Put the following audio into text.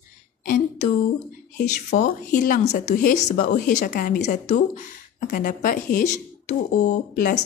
N2 H4, hilang satu H sebab OH akan ambil satu, akan dapat H2O plus.